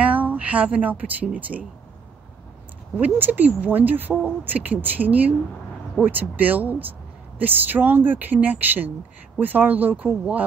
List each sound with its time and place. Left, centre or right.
0.0 s speech: right
3.0 s speech: right